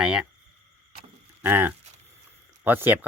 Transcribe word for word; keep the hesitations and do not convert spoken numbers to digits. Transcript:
อ่ะ อ่า พอเสียบ